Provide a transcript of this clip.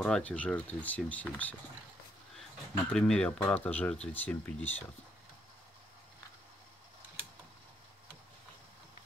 Аппарате GR3770. На примере аппарата GR3750.